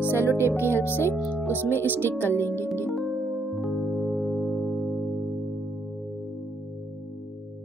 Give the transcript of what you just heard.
Cello tape की help से उसमें स्टिक कर लेंगे।